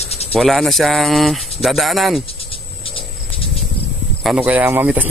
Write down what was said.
Wala na siyang dadaanan. Paano kaya mamitas?